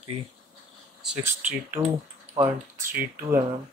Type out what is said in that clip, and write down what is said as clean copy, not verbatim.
Be 62.32 mm.